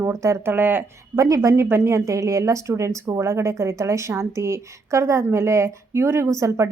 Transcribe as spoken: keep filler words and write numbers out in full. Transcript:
ನೋಡ್ತಾ ಇರ್ತಾಳೆ. ಬನ್ನಿ ಬನ್ನಿ ಬನ್ನಿ ಅಂತ ಹೇಳಿ ಎಲ್ಲ ಸ್ಟೂಡೆಂಟ್ಸ್ಗೂ ಒಳಗಡೆ ಕರೀತಾಳೆ ಶಾಂತಿ. ಕರೆದಾದ್ಮೇಲೆ ಇವರಿಗೂ ಸ್ವಲ್ಪ.